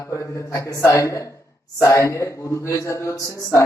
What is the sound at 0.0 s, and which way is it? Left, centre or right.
Speech, left.